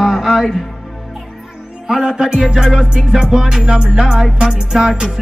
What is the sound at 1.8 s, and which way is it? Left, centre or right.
Music, centre.